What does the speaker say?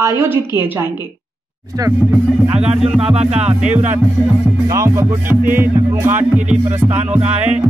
आयोजित किए जाएंगे। नागार्जुन बाबा का देवरथ गांव बगोटी से नखरों घाट के लिए प्रस्थान हो रहा है।